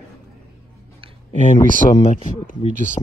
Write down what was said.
And we just